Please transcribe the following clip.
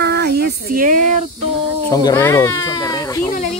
Ay, es cierto. Son guerreros. Son guerreros. Sí, no le digo.